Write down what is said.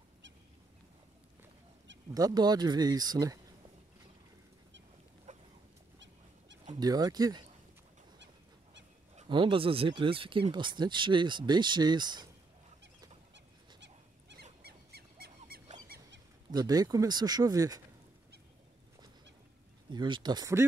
Dá dó de ver isso, né? E olha que ambas as represas ficam bastante cheias, bem cheias. Ainda bem que começou a chover. E hoje tá frio.